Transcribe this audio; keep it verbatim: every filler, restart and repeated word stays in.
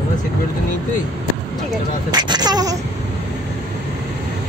Seat belt নিই তুই। ঠিক আছে।